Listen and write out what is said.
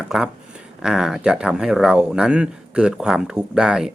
ครับ จะทำให้เรานั้นเกิดความทุกข์ได้